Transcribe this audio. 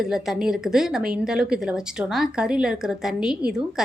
இதில் தண்ணி இருக்குது. நம்ம இந்த அளவுக்கு இதில் வச்சிட்டோன்னா கறியில் இருக்கிற தண்ணி இதுவும்.